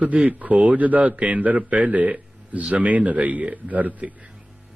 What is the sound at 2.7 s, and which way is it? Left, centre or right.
A man's voice, right.